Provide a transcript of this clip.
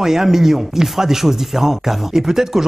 et 1 million, il fera des choses différentes qu'avant. Et peut-être qu'aujourd'hui,